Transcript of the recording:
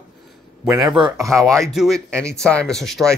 Whenever, how I do it, anytime it's a strike.